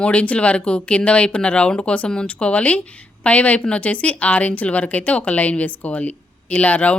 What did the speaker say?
3 ఇంచుల వరకు కింద వైపున రౌండ్ కోసం ఉంచుకోవాలి. పై వైపున వచ్చేసి 6 ఇంచుల వరకు అయితే ఒక లైన్ వేసుకోవాలి. ఇలా రౌండ్.